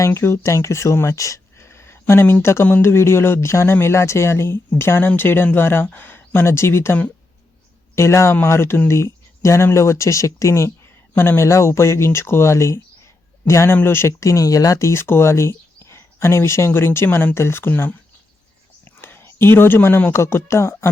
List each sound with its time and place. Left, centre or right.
0.0 s speech: left
7.9 s speech: left